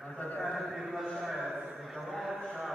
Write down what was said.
На татами приглашается Николаев.